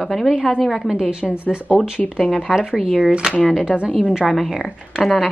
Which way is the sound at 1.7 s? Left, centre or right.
Centre.